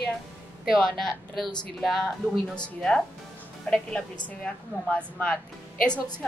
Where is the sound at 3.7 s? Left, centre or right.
Centre.